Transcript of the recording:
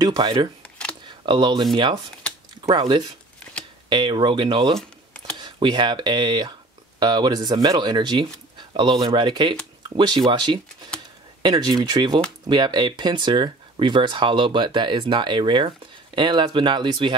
Dewpider, Alolan Meowth, Growlithe, a Roggenrola. We have a, what is this, a Metal Energy, Alolan Raticate, Wishiwashi, Energy Retrieval. We have a Pinsir Reverse Holo, but that is not a rare. And last but not least, we have